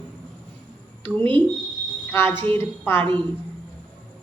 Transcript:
তুমি কাজের পারে।